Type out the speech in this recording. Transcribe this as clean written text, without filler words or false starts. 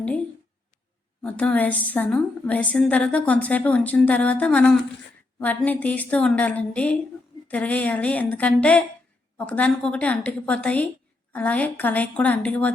మొత్తం వేస్తాను. వేసిన తర్వాత కొంతసేపు ఉంచిన తర్వాత మనం వాటిని తీస్తూ ఉండాలండి, తిరగేయాలి. ఎందుకంటే ఒకదానికొకటి అంటుకుపోతాయి, అలాగే కళాయికి కూడా అంటుకుపోతాయి.